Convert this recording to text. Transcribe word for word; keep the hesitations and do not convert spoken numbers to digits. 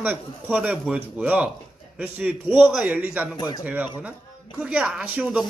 고퀄을 보여주고요. 역시 도어가 열리지 않는 걸 제외하고는 크게 아쉬운 점은.